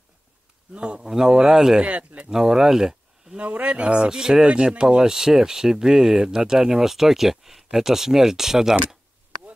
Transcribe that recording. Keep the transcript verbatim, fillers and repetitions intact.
Ну, на Урале, на Урале, на Урале и в Сибири в средней полосе, в Сибири, на Дальнем Востоке, это смерть садам.